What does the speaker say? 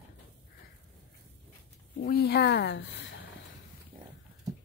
We have.